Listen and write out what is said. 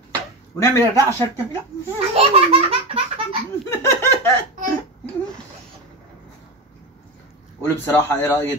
ونعمل الرعشه الكبيرة. قولي بصراحة إيه رأيك؟